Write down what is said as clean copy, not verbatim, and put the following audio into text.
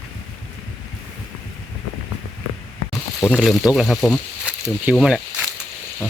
ฝนก็เริ่มตกแล้วครับผมเริ่มพิวมาแล้ว